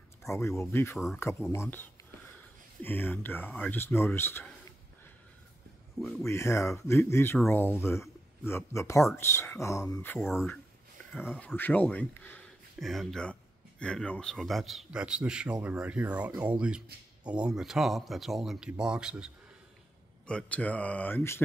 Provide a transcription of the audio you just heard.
Probably will be for a couple of months. And I just noticed we have, these are all the parts for shelving, and you know, so that's this shelving right here. All these along the top, that's all empty boxes. But I understand.